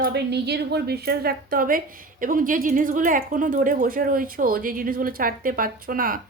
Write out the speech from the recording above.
হবে, নিজের উপর বিশ্বাস রাখতে হবে এবং যে জিনিসগুলো এখনও ধরে বসে রয়েছো, যে জিনিসগুলো ছাড়তে পারছো না।